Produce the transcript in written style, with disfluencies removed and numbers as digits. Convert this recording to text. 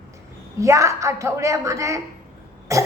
या आठवड्यामध्ये.